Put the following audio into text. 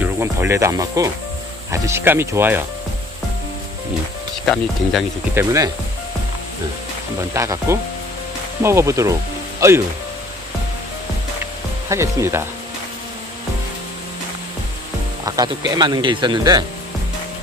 이런 건 벌레도 안 맞고 아주 식감이 좋아요. 식감이 굉장히 좋기 때문에 한번 따갖고 먹어보도록 하겠습니다. 아까도 꽤 많은 게 있었는데.